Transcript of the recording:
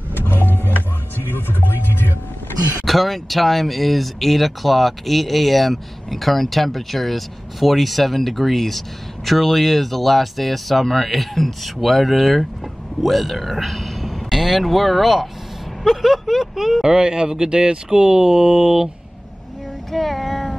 Current time is 8 o'clock, 8 a.m., and current temperature is 47 degrees. Truly is the last day of summer in sweater weather. And we're off. All right, have a good day at school. You too.